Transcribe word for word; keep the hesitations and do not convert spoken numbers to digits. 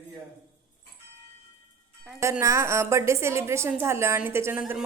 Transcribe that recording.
तर ना birthday celebration झालं आणि त्याच्यानंतर.